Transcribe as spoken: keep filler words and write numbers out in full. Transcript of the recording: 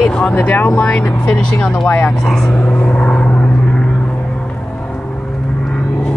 On the down line and finishing on the y-axis.